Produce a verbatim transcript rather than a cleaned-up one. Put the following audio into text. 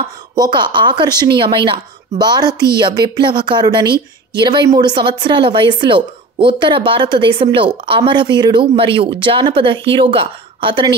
ఒక ఆకర్షణీయమైన భారతీయ విప్లవకారుడని, ఇరవై మూడు సంవత్సరాల వయసులో ఉత్తర భారతదేశంలో అమరవీరుడు మరియు జానపద హీరోగా అతనిని.